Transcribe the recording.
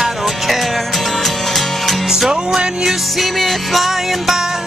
I don't care. So when you see me flying by,